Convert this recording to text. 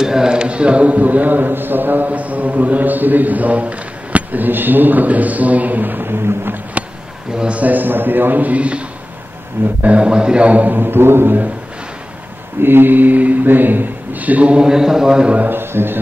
A gente gravou o programa, a gente só estava pensando num programa de televisão. A gente nunca pensou em lançar esse material em disco, o material no todo, né? E, bem, chegou o momento agora, eu acho, 7